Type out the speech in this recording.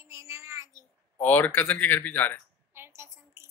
और कज़न के घर भी जा रहे हैं।